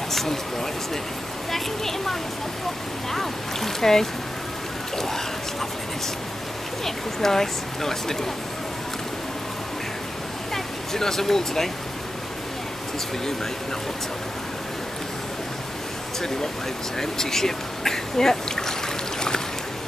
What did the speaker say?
That sun's bright, isn't it? I can get in by myself walking down. Okay. Oh, it's lovely, this. Is it? It's nice. Nice, isn't it? Is it nice and warm today? Yeah. It is for you, mate, in that hot tub. Tell you what, mate, it's an empty ship. Yeah.